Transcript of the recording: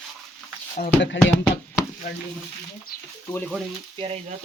આ વખતે ખાલી આમ ગાડી મૂકી છે તો ઓલી ઘોડી પહેરાઈ જતો.